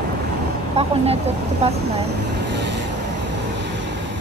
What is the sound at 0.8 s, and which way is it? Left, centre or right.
Vehicle, right.